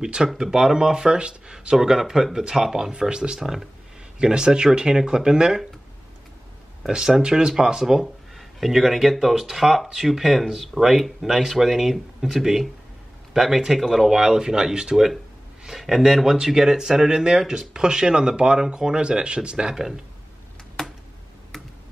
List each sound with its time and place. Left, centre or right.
0.4 s speech: centre
1.8 s speech: centre
2.9 s speech: right
3.3 s speech: centre
4.2 s speech: right
6.9 s speech: right
7.8 s speech: centre
8.4 s speech: centre
11.1 s speech: centre
14.1 s speech: centre
15.8 s speech: centre; by 18.9 s right
18.9 s speech: right
19.7 s speech: centre
20.8 s a sound: centre